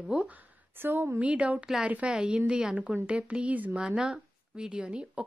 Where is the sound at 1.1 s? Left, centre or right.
Right.